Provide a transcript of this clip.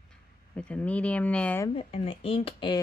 With a medium nib, and the ink